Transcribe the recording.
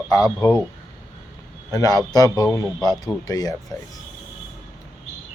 આ ભવ અને આવતા ભવનું ભાથું તૈયાર થાય છે.